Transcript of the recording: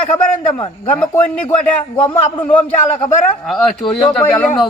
ખબર હે ને તમને? ગમે કોઈ નહીં ગોઠ્યા, ગામમાં આપણું નોમ ચાલે, ખબર હે? હા, ચોરીઓ તો પેલો.